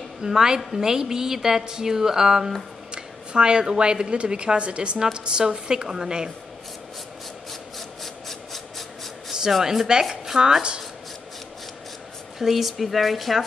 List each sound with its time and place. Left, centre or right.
0.2 s a woman's voice: centre
2.9 s a woman's voice: right
8.0 s a sound: centre
9.3 s speech: centre
12.4 s speech: centre